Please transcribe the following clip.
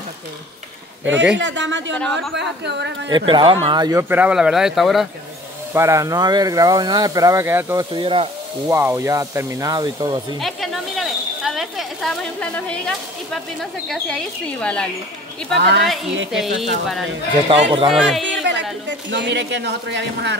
¿Pero qué? Y las damas de honor, pues, ¿a qué hora van a Esperaba más, yo esperaba, la verdad, esta hora, para no haber grabado nada, esperaba que ya todo estuviera, wow, ya terminado y todo así. Es que no, mira, ve, a veces estábamos inflando vejiga y papi no sé qué hacía ahí, se iba la luz. Y papi otra vez y se iba la luz. Se estaba cortando la luz. No, mire que nosotros ya habíamos